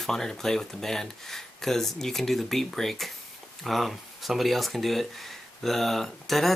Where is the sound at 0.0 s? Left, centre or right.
Centre.